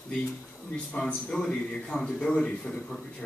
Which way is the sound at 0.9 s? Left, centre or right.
Centre.